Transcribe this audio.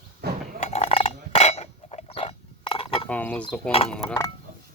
Papağımız da 10 numara.